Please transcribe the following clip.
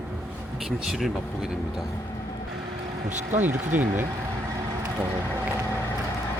김치를 맛보게 됩니다. 식당이 이렇게 돼 있네.